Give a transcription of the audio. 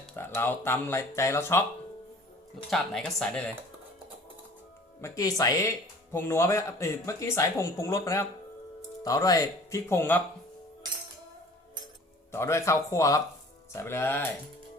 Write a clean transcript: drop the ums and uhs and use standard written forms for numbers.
แต่เราตามใจเราชอบ รสชาติไหนก็ใส่ได้เลย เมื่อกี้ใส่ผงนัวไปครับเอ้ยเมื่อกี้ใส่ผงปรุงรสไปนะครับ ต่อด้วยพริกผงครับ ต่อด้วยข้าวคั่วครับ ใส่ไปเลย